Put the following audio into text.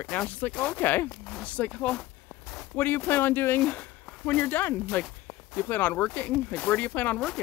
Now she's like, oh, okay. She's like, well, what do you plan on doing when you're done? Like, do you plan on working? Like, where do you plan on working?